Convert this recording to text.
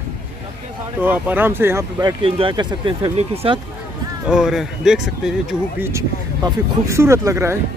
तो आप आराम से यहाँ पे बैठ के एंजॉय कर सकते हैं फैमिली के साथ और देख सकते हैं जुहू बीच काफ़ी खूबसूरत लग रहा है।